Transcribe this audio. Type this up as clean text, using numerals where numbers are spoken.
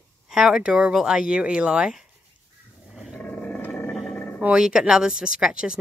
How adorable are you, Eli? Oh, you got others for scratches